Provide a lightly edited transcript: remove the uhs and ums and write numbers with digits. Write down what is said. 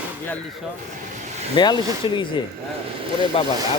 4200। 4200 চলে গেছে। ওরে বাবা।